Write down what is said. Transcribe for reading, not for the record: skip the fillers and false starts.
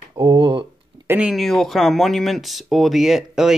or any New York monuments, or the LA